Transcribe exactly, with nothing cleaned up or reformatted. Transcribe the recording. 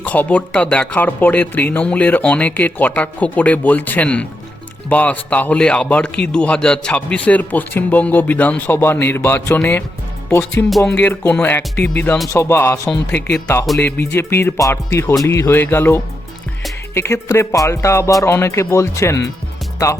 খবরটা দেখার পরে তৃণমূলের অনেকে কটাক্ষ করে বলছেন, বাস, তাহলে আবার কি দু হাজার ছাব্বিশের পশ্চিমবঙ্গ বিধানসভা নির্বাচনে পশ্চিমবঙ্গের কোনো একটি বিধানসভা আসন থেকে তাহলে বিজেপির প্রার্থী হলেই হয়ে গেল? এক্ষেত্রে পাল্টা আবার অনেকে বলছেন, তাহলে।